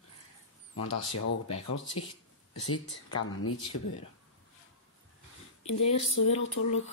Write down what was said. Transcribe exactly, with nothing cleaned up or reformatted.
Want als je hoog bij God zit, kan er niets gebeuren. In de Eerste Wereldoorlog.